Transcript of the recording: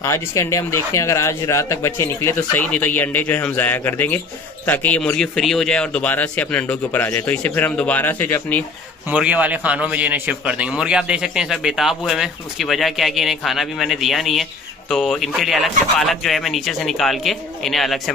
आज इसके अंडे हम देखते हैं, अगर आज रात तक बच्चे निकले तो सही, नहीं तो ये अंडे जो है हम ज़ाया कर देंगे ताकि ये मुर्गी फ्री हो जाए और दोबारा से अपने अंडों के ऊपर आ जाए। तो इसे फिर हम दोबारा से जो अपनी मुर्गे वाले खानों में जो इन्हें शिफ्ट कर देंगे। मुर्गे आप देख सकते हैं सब बेताब हुए हैं, उसकी वजह क्या है कि इन्हें खाना भी मैंने दिया नहीं है, तो इनके लिए अलग से पालक जो है मैं नीचे से निकाल के इन्हें अलग से।